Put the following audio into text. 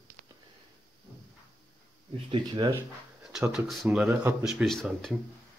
Üsttekiler çatı kısımları 65 santim.